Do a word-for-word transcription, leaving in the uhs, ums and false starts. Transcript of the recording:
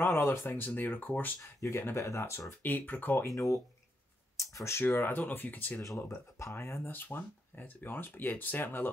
Are other things in there, of course. You're getting a bit of that sort of apricot-y note for sure. I don't know if you could say there's a little bit of papaya in this one, uh, to be honest, but yeah, certainly a little.